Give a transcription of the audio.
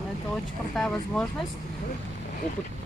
Это очень крутая возможность. Опыт.